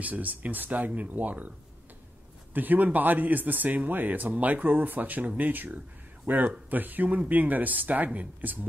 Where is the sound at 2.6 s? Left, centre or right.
Right.